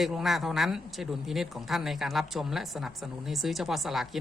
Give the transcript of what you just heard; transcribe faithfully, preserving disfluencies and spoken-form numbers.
ขล่วงหน้าเท่านั้นใช้ดุลพินิจของท่านในการรับชมและสนับสนุนให้ซื้อเฉพาะสลากกิน